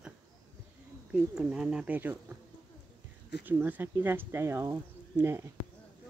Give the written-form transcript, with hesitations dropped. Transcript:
ピンクのアナベル。うちも咲き出したよ。ね。